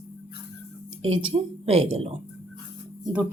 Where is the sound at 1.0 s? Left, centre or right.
Right.